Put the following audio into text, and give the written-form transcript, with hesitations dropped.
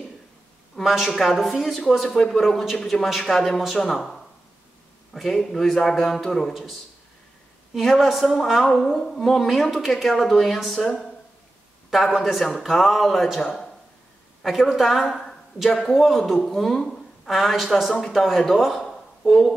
Machucado físico ou se foi por algum tipo de machucado emocional. Ok? Dos Aganturojas. Em relação ao momento que aquela doença está acontecendo, Kalaja, aquilo está de acordo com a estação que está ao redor ou